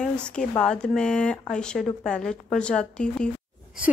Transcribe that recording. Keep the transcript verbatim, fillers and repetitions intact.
उसके बाद मैं eye shadow palette पर जाती हूँ। सो।